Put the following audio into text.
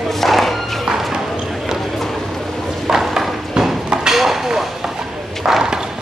4-4.